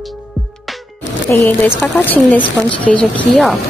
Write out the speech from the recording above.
Peguei dois pacotinhos desse pão de queijo aqui, ó.